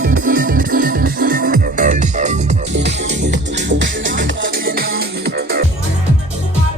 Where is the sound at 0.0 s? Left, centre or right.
Right.